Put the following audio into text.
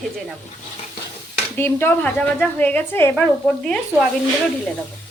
ভেজে নেব। ডিমটাও ভাজা ভাজা হয়ে গেছে, এবার উপর দিয়ে সোয়াবিনগুলো ঢেলে দেবো।